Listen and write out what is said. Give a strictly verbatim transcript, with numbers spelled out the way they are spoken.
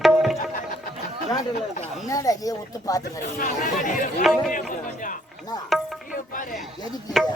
என்னடா இதே ஒத்து பாத்துக்கிறீங்க? என்ன? எதுக்கு?